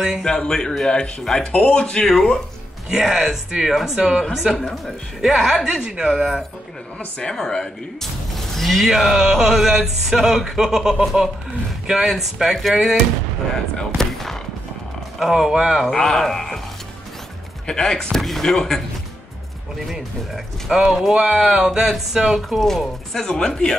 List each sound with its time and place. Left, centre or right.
0.2 s speech: centre
2.9 s speech: centre
4.6 s speech: centre
7.2 s speech: centre
8.9 s speech: centre
13.7 s a sound: centre
15.1 s speech: centre
15.9 s speech: centre
17.6 s speech: centre
20.7 s speech: centre
22.5 s speech: centre